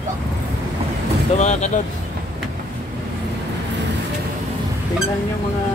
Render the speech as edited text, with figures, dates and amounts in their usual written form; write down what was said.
Ito mga kadods. Tingnan nyo mga